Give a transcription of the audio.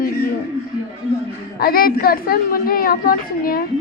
Hadi Edgar, sen bunu yaparsın ya.